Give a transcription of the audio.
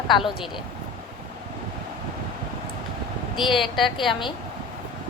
কালো জিরে দিয়ে এটাকে আমি।